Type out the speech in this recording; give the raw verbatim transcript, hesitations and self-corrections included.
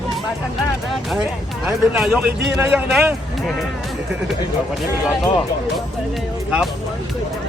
ให้ให้เป็นนายกอีกทีนะยายนะ วันนี้เป็นรอต้อ ครับ